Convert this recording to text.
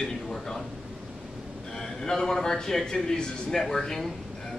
To work on. Another one of our key activities is networking.